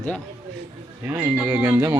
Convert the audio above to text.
Yan, magaganda.